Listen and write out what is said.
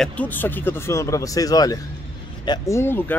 É tudo isso aqui que eu tô filmando pra vocês, olha. É um lugar.